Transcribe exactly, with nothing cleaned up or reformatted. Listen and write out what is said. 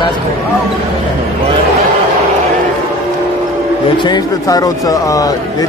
They changed the title to uh, Diddy.